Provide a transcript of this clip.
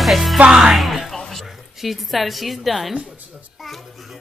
Okay, fine. She's decided she's done.